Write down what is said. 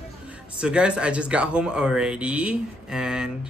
So guys, I just got home already and